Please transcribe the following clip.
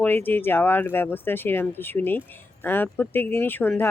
করে যে যাওয়ার ব্যবস্থা সেরকম কিছু নেই। প্রত্যেক দিনই সন্ধ্যা।